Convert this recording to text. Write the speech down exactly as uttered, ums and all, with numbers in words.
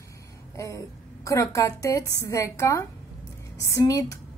Κροκατέτς δέκα, Σμιτ.